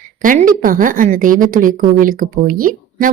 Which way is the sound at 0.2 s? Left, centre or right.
Right.